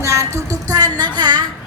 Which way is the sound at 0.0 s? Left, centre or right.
Right.